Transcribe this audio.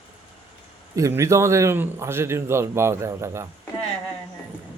এমনি তো আমাদের হাঁসের ডিম 10, 12, 13 টাকা। হ্যাঁ হ্যাঁ হ্যাঁ।